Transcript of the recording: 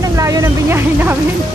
Ang layo ng binyahe namin.